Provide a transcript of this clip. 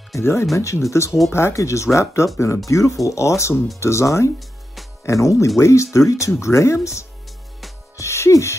And did I mention that this whole package is wrapped up in a beautiful, awesome design and only weighs 32 grams? Sheesh.